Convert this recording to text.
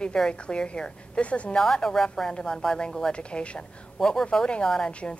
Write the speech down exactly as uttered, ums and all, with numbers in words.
Be very clear here. This is not a referendum on bilingual education. What we're voting on on June